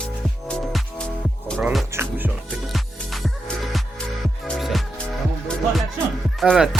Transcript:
Karanlık çıkmış artık. Güzel. Evet.